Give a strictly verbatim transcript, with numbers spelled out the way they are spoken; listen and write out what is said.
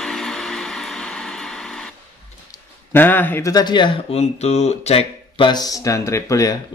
Nah, itu tadi ya untuk cek bass dan treble ya.